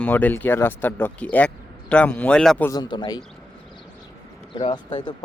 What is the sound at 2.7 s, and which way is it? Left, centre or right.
Speech, centre.